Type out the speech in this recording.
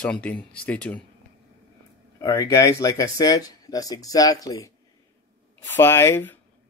Something. Stay tuned. All right, guys, like I said, that's exactly 5.